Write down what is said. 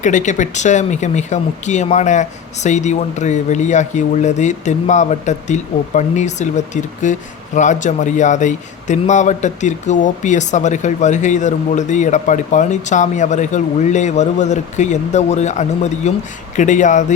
கிடைக்கப்பெற்ற மிக மிக முக்கியமான செய்தி ஒன்று வெளியாகியுள்ளது. தென் மாவட்டத்தில் ஓ பன்னீர்செல்வத்திற்கு ராஜ மரியாதை. தென் மாவட்டத்திற்கு ஓபிஎஸ் அவர்கள் வருகை தரும் பொழுது எடப்பாடி பழனிசாமி அவர்கள் உள்ளே வருவதற்கு எந்த ஒரு அனுமதியும் கிடையாது.